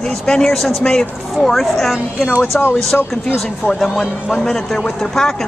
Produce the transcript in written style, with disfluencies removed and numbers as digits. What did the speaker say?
He's been here since May 4th, and, you know, it's always so confusing for them when one minute they're with their pack and